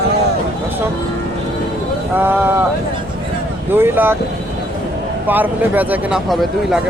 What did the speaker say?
দর্শক, 2 লাখ পার হলে বেচা কেনা হবে, 2 লাখের।